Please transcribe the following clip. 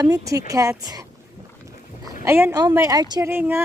Kami ticket. Ayan oh, may archery nga.